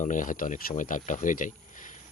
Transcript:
হয়তো অনেক সময় দাগটা হয়ে যায়।